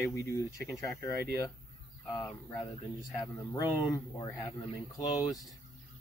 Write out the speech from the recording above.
We do the chicken tractor idea rather than just having them roam or having them enclosed.